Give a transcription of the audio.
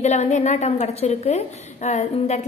இதில் வந்து என்ன டேர்ம் கிடச்சிருக்கு? இந்த இடத்துல.